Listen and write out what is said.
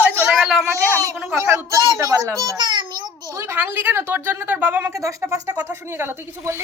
চলে গেল আমাকে, আমি কোনো কথার উত্তর দিতে পারলাম না। তুই ভাঙলি কেন? তোর জন্য তোর বাবা আমাকে 10টা 5টা কথা শুনিয়ে গেল, তুই কিছু বললি?